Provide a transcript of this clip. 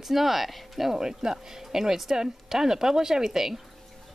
It's not. No, it's not. And when it's done, time to publish everything.